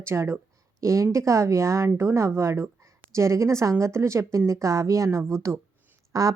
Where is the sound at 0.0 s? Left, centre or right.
Right.